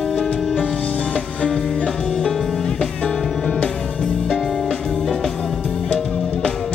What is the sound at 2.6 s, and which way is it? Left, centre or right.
Music, left.